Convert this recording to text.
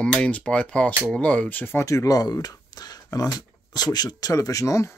Mains bypass or load. So if I do load and I switch the television on.